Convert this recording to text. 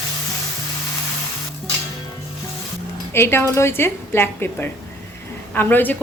এইটা হলো ওই যে ব্ল্যাক পেপার। আমরা ওই যে।